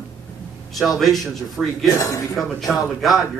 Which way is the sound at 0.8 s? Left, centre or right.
Centre.